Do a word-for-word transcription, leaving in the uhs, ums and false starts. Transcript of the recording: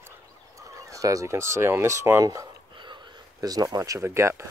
So as you can see on this one, there's not much of a gap.